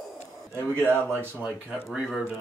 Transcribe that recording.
And we could add like some like reverb to